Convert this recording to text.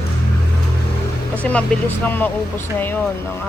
Kasi mabilis lang maubos ngayon ang